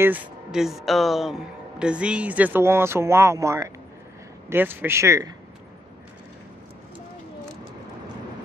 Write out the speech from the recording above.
This disease as the ones from Walmart. That's for sure.